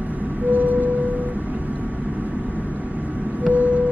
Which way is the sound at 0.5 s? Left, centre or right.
Right.